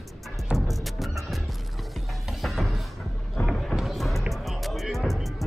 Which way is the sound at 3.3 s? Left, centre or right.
Centre.